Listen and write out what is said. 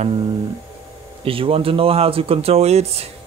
And if you want to know how to control it,